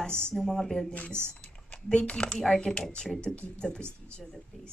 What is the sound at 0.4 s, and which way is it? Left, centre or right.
Speech, centre.